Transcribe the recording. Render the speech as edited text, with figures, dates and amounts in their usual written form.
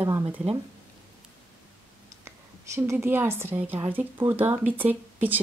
Devam edelim. Şimdi diğer sıraya geldik. Burada bir tek bir çift.